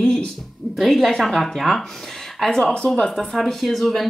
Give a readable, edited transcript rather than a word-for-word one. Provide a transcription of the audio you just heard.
Ich drehe gleich am Rad, ja. Also auch sowas, das habe ich hier so, wenn